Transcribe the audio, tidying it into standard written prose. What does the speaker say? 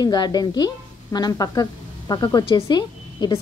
గార్డెన్కి మనం పక్కకు వచ్చేసి ఇటు.